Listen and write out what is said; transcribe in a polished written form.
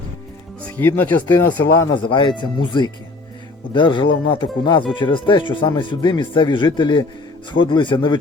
Східна частина села називається Музики. Одержала вона таку назву через те, що саме сюди місцеві жителі сходилися на